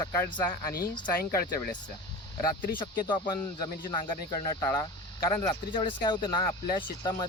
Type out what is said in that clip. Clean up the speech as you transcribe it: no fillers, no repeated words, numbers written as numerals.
सकाळचा आणि सायंकाळच्या वेळेसचा. रात्री शक्यतो आपण जमिनीची नांगरणी करणं टाळा, कारण रात्रीच्या वेळेस काय होतं ना, आपल्या शेतामध्ये.